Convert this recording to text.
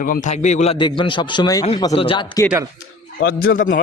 এরকম থাকবে, এগুলা দেখবেন সবসময়। তো জাত কি এটার? অরিজিনাল আপনার।